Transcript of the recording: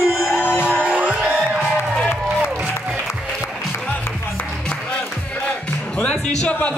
У нас еще по